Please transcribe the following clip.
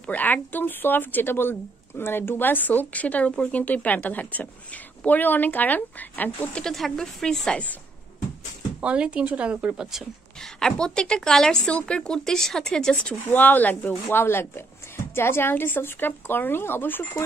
একদম সফট, যেটা বল মানে দুবাই সিল্ক, সেটার উপর কিন্তু এই প্যান্টটা থাকছে। পরে অনেক আরাম অ্যান্ড প্রত্যেকটা থাকবে free size. Only 300 টাকা করে পাচ্ছেন। আর প্রত্যেকটা কালার সিল্কের কুর্তির সাথে জাস্ট ওয়াও লাগবে, ওয়াও লাগবে। যারা চ্যানেলটি সাবস্ক্রাইব করনি অবশ্যই করে।